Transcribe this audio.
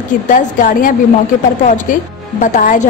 की 10 गाड़ियां भी मौके पर पहुंच गई। बताया जा।